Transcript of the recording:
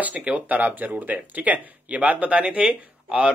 प्रश्न के उत्तर आप जरूर दें। ठीक है, ये बात बतानी थी। और।